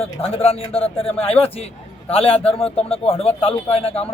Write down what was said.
ધાંગધ્રાની અંદર અત્યારે અમે આવ્યા છીએ. કાલે આ ધર્મ તમને કોઈ હળવદ તાલુકા એના ગામડા.